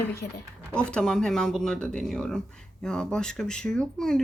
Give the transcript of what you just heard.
Bir kere. Of tamam, hemen bunları da deniyorum. Ya başka bir şey yok muydu?